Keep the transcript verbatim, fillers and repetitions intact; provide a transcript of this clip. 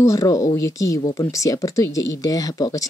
Haro o yaki wo pun psia pertu ya ide hapo ka.